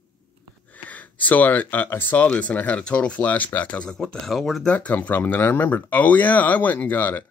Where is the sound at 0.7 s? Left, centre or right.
Left; by 4.6 s centre.